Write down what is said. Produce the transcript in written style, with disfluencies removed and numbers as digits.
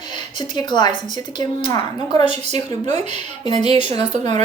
Всі такі класні, всі такі муа. Ну, коротше, всіх люблю і надію, що в наступному році.